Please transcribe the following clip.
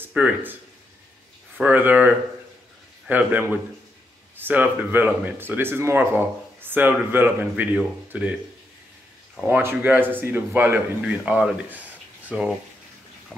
Spirit. Further help them with self-development. So this is more of a self-development video today. I want you guys to see the value in doing all of this. So I'm